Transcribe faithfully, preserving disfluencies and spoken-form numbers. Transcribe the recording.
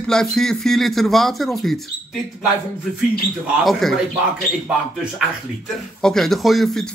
Blijft vier, vier liter water of niet? Dit blijft ongeveer vier liter water, Oké. maar ik maak, ik maak dus acht liter. Oké, dan gooi je.